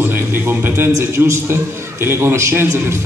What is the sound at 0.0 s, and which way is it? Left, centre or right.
A man's voice, right.